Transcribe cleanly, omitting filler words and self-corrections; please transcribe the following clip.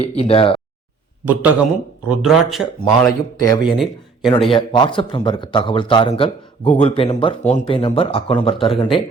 இந்த புத்தகமும் ருத்ராட்ச மாலையும் தேவையெனில் என்னுடைய வாட்ஸ்அப் நம்பருக்கு தகவல் தாருங்கள். Google Pay number, PhonePe number, account number தருகின்றேன்.